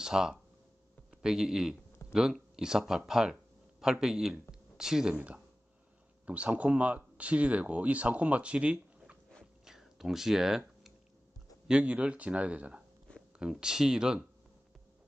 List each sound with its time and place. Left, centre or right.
0.0 s speech: centre
9.7 s a sound: centre
11.6 s speech: centre